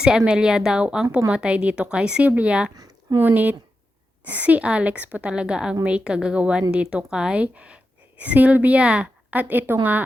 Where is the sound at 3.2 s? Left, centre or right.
Right.